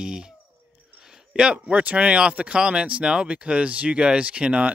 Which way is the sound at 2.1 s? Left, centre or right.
Right.